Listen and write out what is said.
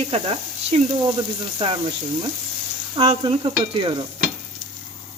Kadar. Şimdi oldu bizim sarmaşığımız. Altını kapatıyorum.